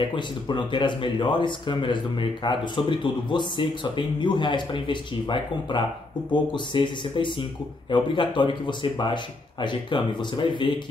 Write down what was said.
É conhecido por não ter as melhores câmeras do mercado, sobretudo você que só tem R$ 1.000 para investir e vai comprar o Poco C65, é obrigatório que você baixe a Gcam. E você vai ver que